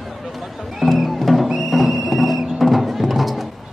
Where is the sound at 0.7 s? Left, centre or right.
Centre.